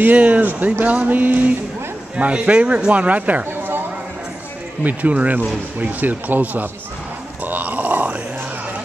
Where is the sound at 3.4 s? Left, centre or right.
Right.